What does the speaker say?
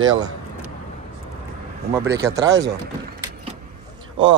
Ela. Vamos abrir aqui atrás, ó. Ó,